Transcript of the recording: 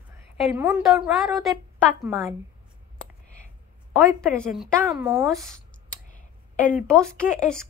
El mundo raro de Pac-Man. Hoy presentamos el bosque.